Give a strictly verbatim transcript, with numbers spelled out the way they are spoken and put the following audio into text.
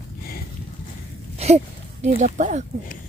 Dia dapat aku.